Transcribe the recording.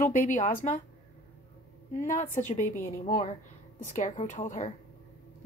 Little baby Ozma? Not such a baby anymore, the Scarecrow told her.